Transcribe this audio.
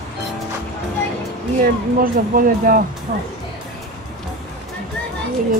Ne, možda bolje da... Ne.